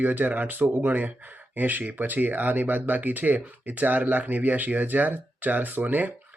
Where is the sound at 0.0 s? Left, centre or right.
Right.